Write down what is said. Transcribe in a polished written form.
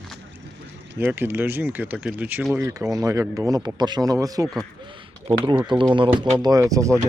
Як і для жінки, так і для чоловіка. Вона якби, вона, по-перше, вона висока. По-друге, коли вона розкладається ззаді.